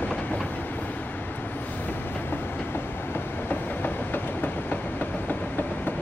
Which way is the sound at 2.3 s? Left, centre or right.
Left.